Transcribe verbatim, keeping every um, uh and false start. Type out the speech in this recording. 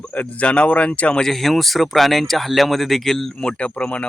जनावरांच्या म्हणजे हिंस्र प्राण्यांच्या हल्ल्यामध्ये देखील मोठ्या प्रमाणावर.